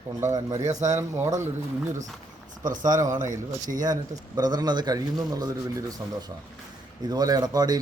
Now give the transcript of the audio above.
ഉണ്ടാകാൻ മരിയസദനം മോഡൽ ഒരു കുഞ്ഞൊരു പ്രസ്ഥാനമാണെങ്കിലും അത് ചെയ്യാനായിട്ട് ബ്രദറിനത് കഴിയുന്നു എന്നുള്ളതൊരു വലിയൊരു സന്തോഷമാണ്. ഇതുപോലെ എടപ്പാടിയിൽ.